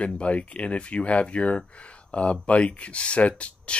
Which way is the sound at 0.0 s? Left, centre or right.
Left.